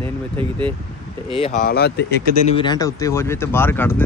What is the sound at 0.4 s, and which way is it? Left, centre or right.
Speech, centre.